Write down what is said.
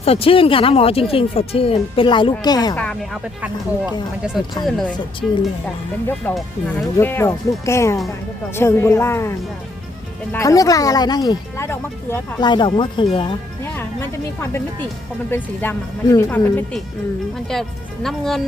สดชื่นค่ะนะหมอจริง ๆ สดชื่น เป็นลายลูกแก้ว ตามเนี่ยเอาไปพันคอมันจะสดชื่นเลย สดชื่นเลย จ้ะเป็นยกดอกนะคะลูกแก้ว ยกดอกลูกแก้ว จ้ะยกดอก เชิงบนล่าง จ้ะเป็นลาย เขาเรียกลายอะไรนะฮี ลายดอกมะเขือค่ะ ลายดอกมะเขือ เนี่ยมันจะมีความเป็นมิติพอมันเป็นสีดำอ่ะมันจะมีความเป็นมิติ อืม มันจะน้ำเงิน